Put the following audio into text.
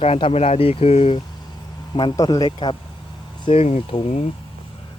การทำเวลาดีคือ มันต้นเล็กครับ ซึ่งถุง